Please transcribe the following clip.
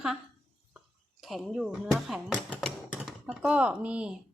คะ แข็งอยู่เนื้อแข็ง แล้วก็มี